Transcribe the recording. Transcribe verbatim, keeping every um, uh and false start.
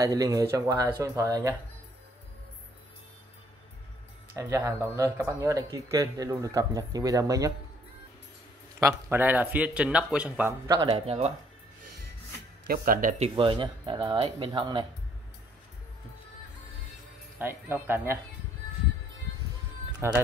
Thì liên hệ cho em qua hai số điện thoại này nha. Em ra hàng toàn nơi, các bác nhớ đăng ký kênh để luôn được cập nhật những video mới nhất. Vâng, và đây là phía trên nóc của sản phẩm, rất là đẹp nha các bác. Góc cạnh đẹp tuyệt vời nha. Đây là đấy, bên hông này. Đấy, góc cạnh nha. Và đây.